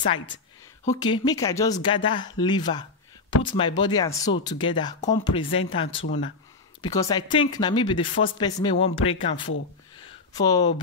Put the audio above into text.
Site. Okay, make I just gather liver, put my body and soul together, come present am to una. Because I think na me be the first person may wan break am for.